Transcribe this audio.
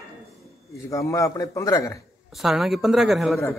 इस गांव में अपने 15 घर है। सारणा के 15 घर है लगभग।